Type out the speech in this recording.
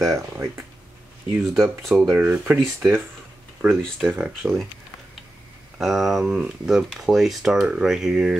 That like used up, so they're pretty stiff, really stiff actually. The play start right here.